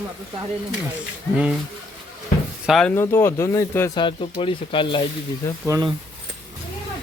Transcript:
સારનો તો વાંધો નહીં, તો સાર તો પડી છે, કાલ લાવી દીધી છે પણ.